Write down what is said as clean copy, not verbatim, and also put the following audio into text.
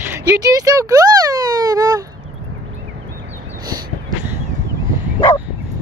You do so good.